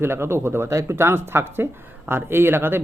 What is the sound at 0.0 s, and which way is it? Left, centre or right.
Speech, right.